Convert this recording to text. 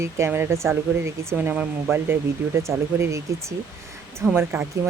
ক্যামেরাটা চালু করে রেখেছি, মানে আমার মোবাইলটা ভিডিওটা চালু করে রেখেছি। তো আমার কাকিমা।